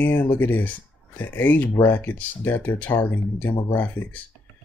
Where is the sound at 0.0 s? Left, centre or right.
Left.